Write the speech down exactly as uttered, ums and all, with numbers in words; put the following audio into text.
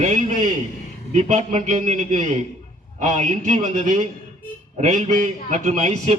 Railway டிபார்ட்மெண்ட்லேருந்து எனக்கு interview வந்தது. Railway மற்றும் ஐசிஎஃப்.